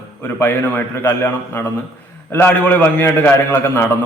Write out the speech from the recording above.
ഒരു പയ്യനുമായിട്ടൊരു കല്യാണം നടന്ന് എല്ലാം അടിപൊളി ഭംഗിയായിട്ട് കാര്യങ്ങളൊക്കെ നടന്നു.